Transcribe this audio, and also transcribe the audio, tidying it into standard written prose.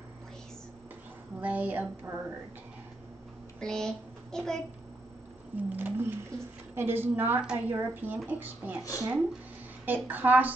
Please. Play a bird. Play a bird. Please. It is not a European expansion. It costs